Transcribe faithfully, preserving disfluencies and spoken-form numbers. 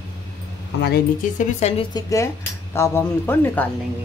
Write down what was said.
हमारे नीचे से भी सैंडविच सिक गए, तो अब हम इनको निकाल लेंगे।